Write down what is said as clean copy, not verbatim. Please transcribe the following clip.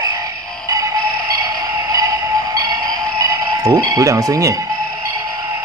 哦，有两个声音耶。